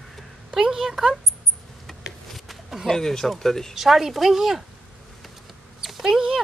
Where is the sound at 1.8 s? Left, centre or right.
Centre.